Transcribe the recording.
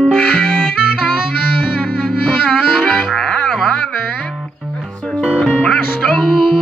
I had 'em, I did. When I stole.